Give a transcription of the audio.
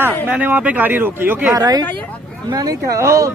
मैंने वहाँ पे गाड़ी रोकी, ओके? हाँ, राइट। मैंने क्या, ओ।